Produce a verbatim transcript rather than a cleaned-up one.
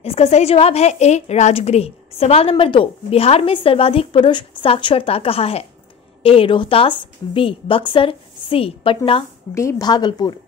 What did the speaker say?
इसका सही जवाब है ए राजगृह। सवाल नंबर दो, बिहार में सर्वाधिक पुरुष साक्षरता कहाँ है? A Rohtas, B Buxar, C Patna, D Bhagalpur.